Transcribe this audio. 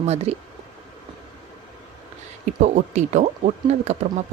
மாதிரி இப்போ ஒட்டிட்டோம். ஒட்டினதுக்கப்புறமா.